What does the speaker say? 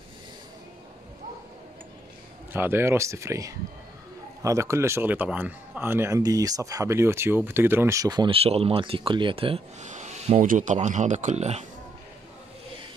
هذا rust free. هذا كله شغلي طبعا. أنا عندي صفحة باليوتيوب وتقدرون تشوفون الشغل مالتي كليته موجود طبعا، هذا كله.